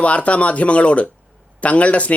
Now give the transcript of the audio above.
വാർത്താമാധ്യമങ്ങളോട് തങ്ങളുടെ